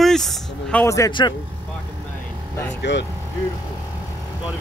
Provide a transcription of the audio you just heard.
Boys, how was that trip? Fucking main. That's good. Beautiful.